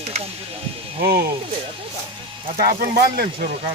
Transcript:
हो, आता आपण बांधले ना सर्व का.